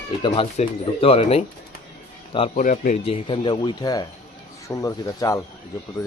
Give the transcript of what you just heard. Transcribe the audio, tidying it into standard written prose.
এটা ভাঙছে কিন্তু ঢুকতে পারে নাই। তারপরে আপনি যে এখান দিয়ে উঠে সুন্দর কিটা চাল যে।